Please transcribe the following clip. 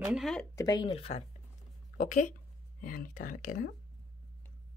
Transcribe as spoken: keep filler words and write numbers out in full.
منها تبين الفرق. Okay، يعني تعالى كده.